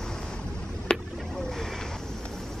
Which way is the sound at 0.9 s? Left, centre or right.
Left.